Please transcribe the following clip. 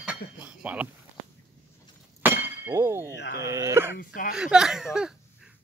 Malam. Oh, oke. Rusak.